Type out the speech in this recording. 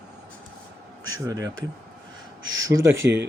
Şöyle yapayım. Şuradaki.